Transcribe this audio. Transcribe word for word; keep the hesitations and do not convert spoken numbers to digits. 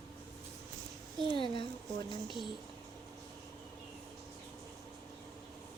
นี่เลยนะทุกคนนั่นที่